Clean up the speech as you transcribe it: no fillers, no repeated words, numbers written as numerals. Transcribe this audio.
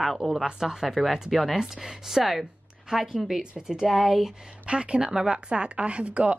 all of our stuff everywhere, to be honest. So hiking boots for today, packing up my rucksack. I have got